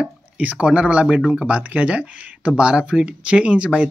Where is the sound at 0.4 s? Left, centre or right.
Right.